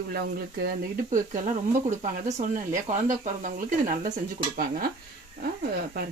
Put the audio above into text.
உள்ளவங்களுக்கு அந்த இடுப்புக்கெல்லாம் ரொம்ப கொடுப்பாங்க. அதை சொன்னேன் இல்லையா, குழந்தை பிறந்தவங்களுக்கு இது நல்லா செஞ்சு கொடுப்பாங்க. பாருங்க.